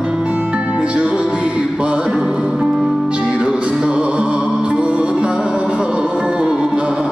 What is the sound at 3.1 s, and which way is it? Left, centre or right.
Music, right.